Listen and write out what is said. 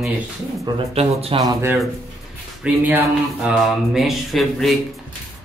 নিয়ে এসেছি। প্রোডাক্টটা হচ্ছে আমাদের premium mesh fabric.